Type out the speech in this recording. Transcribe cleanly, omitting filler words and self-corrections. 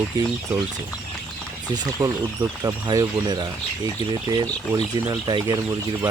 Booking চলছে। যে সকল উদ্যোক্তা ভাই ও বোনেরা এ গ্রেডের অরিজিনাল টাইগার মুরগির।